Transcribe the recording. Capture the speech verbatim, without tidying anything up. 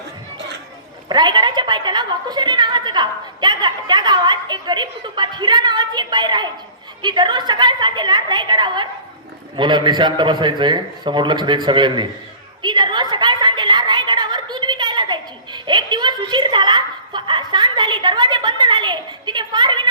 रायगडाच्या पायथ्याला वाकुसरे नावाचं गाव. त्या गा- त्या गावात एक गरीब कुटुंबात हिरा नावाची एक बाई राहायची. ती दररोज सकाळ सांजेला रायगडावर मुलांनी शांत बसायचंय, समोर लक्ष द्यायचं सगळ्यांनी. ती दररोज सकाळ सांजेला रायगडावर दूध विकायला जायची. एक दिवस उशीर झाला, फ- सांज झाली, दरवाजे बंद झाले. तिने फार.